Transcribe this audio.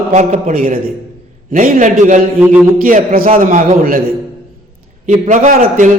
பார்க்கப்படுகிறது. நெய் லட்டுகள் இங்கு முக்கிய பிரசாதமாக உள்ளது. இப்பிரகாரத்தில்